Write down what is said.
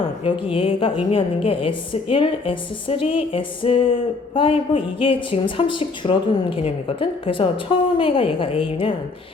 여기 얘가 의미하는 게 S1, S3, S5 이게 지금 3씩 줄어드는 개념이거든. 그래서 처음에가 얘가 A면